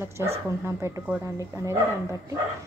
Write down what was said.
చేసుకుంటున్నాం పెట్టుకోవడానికి అనేది దాన్ని బట్టి.